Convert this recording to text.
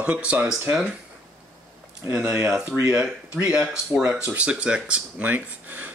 Hook size 10 in a 3X, 4X, or 6X length.